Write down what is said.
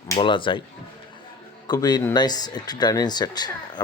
বলা যায়। খুবই নাইস একটি ডাইনিং সেট।